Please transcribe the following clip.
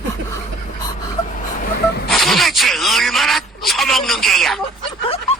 도대체 얼마나 처먹는 게야?